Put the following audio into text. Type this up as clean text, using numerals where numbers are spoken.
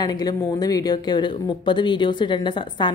ആണെങ്കിലും 3 വീഡിയോ ഒക്കെ ഒരു 30 വീഡിയോസ് ഇടേണ്ട സ്ഥാനം.